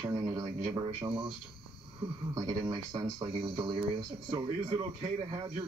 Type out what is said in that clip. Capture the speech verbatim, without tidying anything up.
Turned into like gibberish almost. Like it didn't make sense, like he was delirious. So is it okay to have your